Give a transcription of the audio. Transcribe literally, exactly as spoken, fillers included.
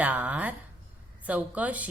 चौकशी.